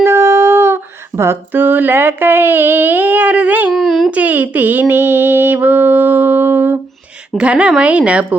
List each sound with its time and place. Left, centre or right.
0.0 s humming: right
1.5 s mantra: right
3.7 s speech: centre
4.1 s mantra: right
7.3 s a woman's voice: right